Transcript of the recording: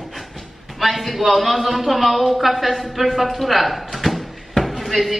Mas igual, nós vamos tomar o café superfaturado. De vez em